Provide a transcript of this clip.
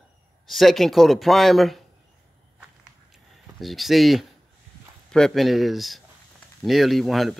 Second coat of primer. As you can see, prepping is nearly 100%.